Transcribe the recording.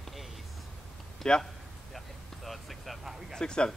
Ace. Yeah? Yeah. So it's 6-7. 6-7.